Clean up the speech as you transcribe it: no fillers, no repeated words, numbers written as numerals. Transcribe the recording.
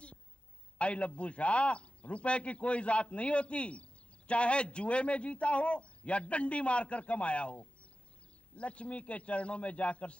भाई लब्बू शाह, रुपए की कोई जात नहीं होती, चाहे जुए में जीता हो या डंडी मारकर कमाया हो। लक्ष्मी के चरणों में जाकर।